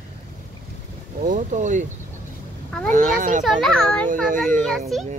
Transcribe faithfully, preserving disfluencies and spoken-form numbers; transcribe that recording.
ও তো ওই আবার নিয়ে আসি, চলো আবার নিয়ে আসি।